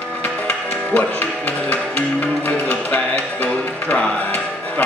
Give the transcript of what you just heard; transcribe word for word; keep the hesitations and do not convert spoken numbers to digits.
What you gonna do when the bag goes dry?